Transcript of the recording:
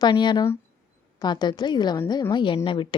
பணியாரம் பாத்திரத்தில் இதில் வந்து நம்ம எண்ணெய் விட்டு.